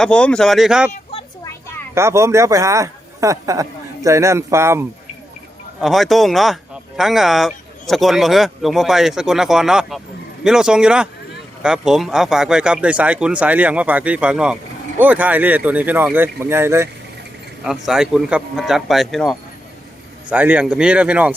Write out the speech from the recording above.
ครับผมสวัสดีครับ คนสวยจ้ะ ครับผมเดี๋ยวไปหา ใจแน่นฟาร์ม เอาห้อยโต้งเนาะทั้ง สกลบ่เหรอลงมาไฟสกลนครเนาะ มีรถส่งอยู่เนาะ ครับผมเอาฝากไว้ครับได้สายคุณสายเลี้ยงมาฝากพี่ฝากน้องโอ้ยถ่ายเล่ตัวนี้พี่น้องเลยบางใหญ่เลย เอาสายคุณครับมาจัดไปพี่น้อง สายเลี้ยงก็มีแล้วพี่น้อง